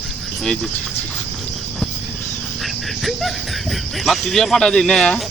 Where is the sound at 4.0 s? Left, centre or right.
Centre.